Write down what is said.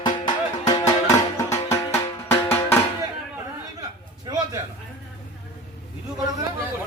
Video.